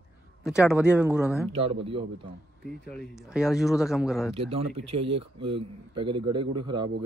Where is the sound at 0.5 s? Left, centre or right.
Centre.